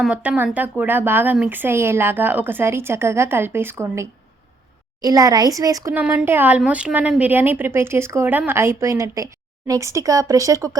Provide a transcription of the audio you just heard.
మొత్తం అంతా కూడా బాగా మిక్స్ అయ్యేలాగా ఒకసారి చక్కగా కలిపేసుకోండి. ఇలా రైస్ వేసుకున్నామంటే ఆల్మోస్ట్ మనం బిర్యానీ ప్రిపేర్ చేసుకోవడం అయిపోయినట్టే. నెక్స్ట్ ఇక ప్రెషర్ కుక్కర్.